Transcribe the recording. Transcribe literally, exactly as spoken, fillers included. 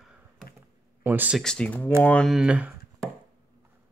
one sixty-one.